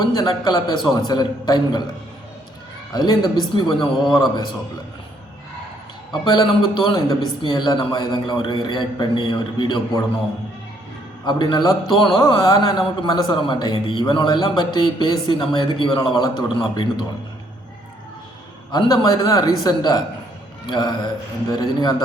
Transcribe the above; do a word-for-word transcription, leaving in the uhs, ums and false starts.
கொஞ்சம் நக்கலாக பேசுவாங்க சில டைம்களில். அதுலேயும் இந்த பிஸ்மி கொஞ்சம் ஓவராக பேசுவாப்புல. அப்போ எல்லாம் நமக்கு தோணும், இந்த பிஸ்மி எல்லாம் நம்ம எதங்களும் ஒரு ரியாக்ட் பண்ணி ஒரு வீடியோ போடணும் அப்படின்னு எல்லாம் தோணும். ஆனால் நமக்கு மனசு வர மாட்டேங்குது. இவனோடெல்லாம் பற்றி பேசி நம்ம எதுக்கு இவனோட வளர்த்து விடணும் அப்படின்னு தோணும். அந்த மாதிரி தான் ரீசெண்டாக இந்த ரஜினிகாந்த்.